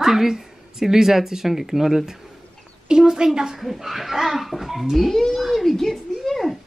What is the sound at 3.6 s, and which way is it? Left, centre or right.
Speech, centre.